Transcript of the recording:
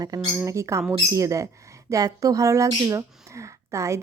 কেন নাকি কামড় দিয়ে দেয়। এত ভালো লাগছিলো তাই।